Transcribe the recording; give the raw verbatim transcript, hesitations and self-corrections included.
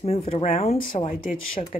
Move it around, so I did shook it.